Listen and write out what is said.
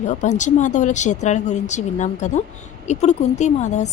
పంచమాధవుల క్షేత్రాల గురించి విన్నాం కదా. ఇప్పుడు కుంతి మాధవ.